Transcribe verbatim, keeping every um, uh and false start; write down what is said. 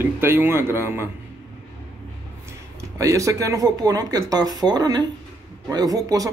trinta e uma gramas. Aí esse aqui eu não vou pôr não, porque ele tá fora, né? Mas eu vou pôr só.